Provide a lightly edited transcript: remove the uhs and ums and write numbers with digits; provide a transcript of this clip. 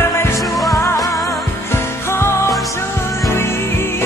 Mes joies aujourd'hui.